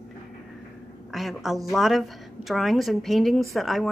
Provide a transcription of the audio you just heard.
I have a lot of drawings and paintings that I want.